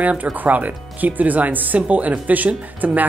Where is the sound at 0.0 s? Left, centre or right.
Right.